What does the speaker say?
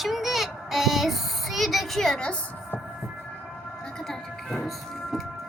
Şimdi suyu döküyoruz. Ne kadar döküyoruz?